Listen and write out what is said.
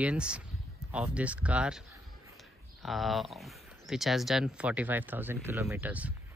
Of this car, which has done 45,000 kilometers.